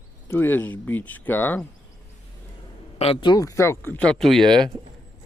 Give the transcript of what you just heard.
Tu jest żbiczka. A tu kto tu je?